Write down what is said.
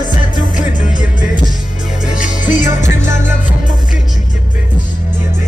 Out the window, yeah, bitch. We up in our love from my future, yeah, bitch.